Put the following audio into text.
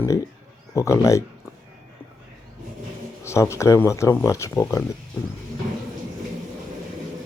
ఒక like, subscribe మాత్రం మర్చిపోకండి.